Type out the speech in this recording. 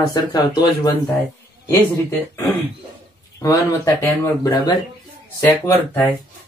સરખા હોય તો જ 1 થાય. એ જ રીતે 1 વત્તા ટેન વર્ગ બરાબર સેક વર્ગ થાય.